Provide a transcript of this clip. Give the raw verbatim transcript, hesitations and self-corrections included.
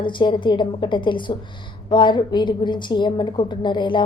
చేరతీయడం ఒకటే తెలుసు. వారు వీరి గురించి ఏమనుకుంటున్నారు, ఎలా.